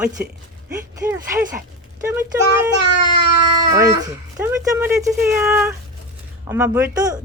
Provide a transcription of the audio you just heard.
옳지. 태윤아 살살. 쪼물쪼물. 짜잔. 옳지. 쪼물쪼물 해주세요. 엄마 물 또.